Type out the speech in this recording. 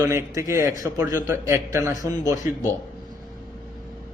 1 থেকে 100 পর্যন্ত একটানা শুনবো, শিখব।